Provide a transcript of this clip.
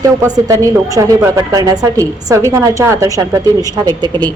उपस्थितांनी लोकशाही बळकट करण्यासाठी संविधानाच्या आदर्शांप्रती निष्ठा व्यक्त केली.